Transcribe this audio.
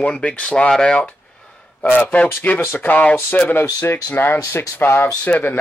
One big slide out. Folks, give us a call, 706-965-79.